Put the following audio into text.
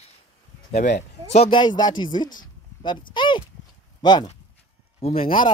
The bed. So guys, that is it. That is, hey, bana. Umeng'ara.